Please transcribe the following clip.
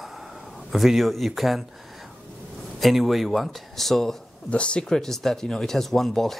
video you can any way you want. So the secret is that, you know, it has one ball.